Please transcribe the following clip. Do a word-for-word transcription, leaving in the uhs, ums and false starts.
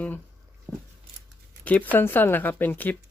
คลิปสั้นๆนะครับ เป็นคลิป